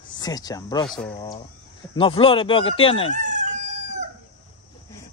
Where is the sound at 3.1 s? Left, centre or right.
Centre.